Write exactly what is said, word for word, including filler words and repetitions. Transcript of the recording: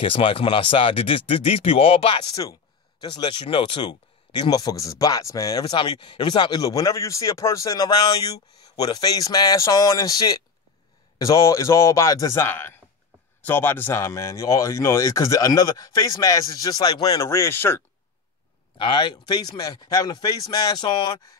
Okay, somebody coming outside. This, this, these people all bots too. Just to let you know too. These motherfuckers is bots, man. Every time you, every time, look, whenever you see a person around you with a face mask on and shit, it's all, it's all by design. It's all by design, man. You all, you know, it's 'cause another face mask is just like wearing a red shirt. All right, face mask, having a face mask on